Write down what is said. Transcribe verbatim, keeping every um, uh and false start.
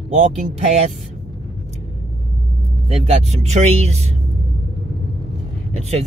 Walking path. They've got some trees. And so